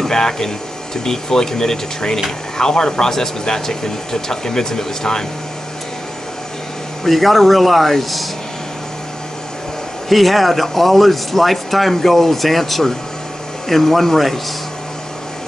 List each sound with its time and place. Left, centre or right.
0.1 s speech: centre
7.1 s speech: centre
10.0 s speech: centre